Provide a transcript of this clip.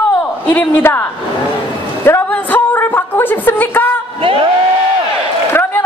일입니다. 여러분, 서울을 바꾸고 싶습니까? 네! 그러면